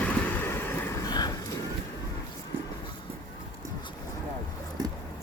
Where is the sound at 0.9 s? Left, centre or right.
Left.